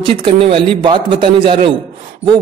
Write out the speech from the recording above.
करने वाली बात बताने जा रहा हूँ। वो।